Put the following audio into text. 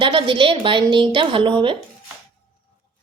ময়দাটা দিলে বাইন্ডিংটা ভালো হবে।